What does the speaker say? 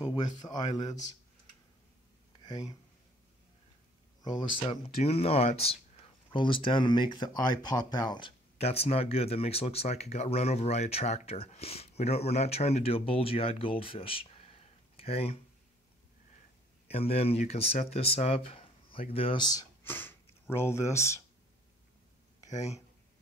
With the eyelids. Okay. Roll this up. Do not roll this down and make the eye pop out. That's not good. That makes it look like it got run over by a tractor. We're not trying to do a bulgy-eyed goldfish. Okay. And then you can set this up like this. Roll this. Okay.